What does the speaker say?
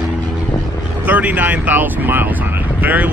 39,000 miles on it. Very